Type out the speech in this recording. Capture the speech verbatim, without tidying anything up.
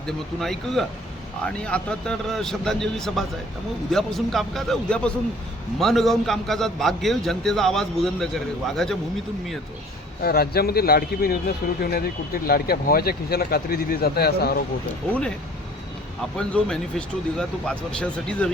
माध्यमातून ऐकलं आणि आता तर श्रद्धांजली सभाच आहे. त्यामुळे उद्यापासून कामकाज आहे. उद्यापासून मन लावून कामकाजात भाग घेईल, जनतेचा आवाज बुलंद करेल. वाघाच्या भूमीतून मी येतो. राज्यामध्ये लाडकी बहीण योजना सुरू ठेवण्यात कुठे लाडक्या भावाच्या खिशाला कात्री दिली जात आहे असा आरोप होत आहे. होऊ नये. आपण जो मॅनिफेस्टो दिला तो पाच वर्षासाठी जरी.